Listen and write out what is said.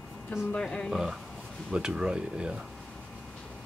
Lumbar area. Vertebra, yeah.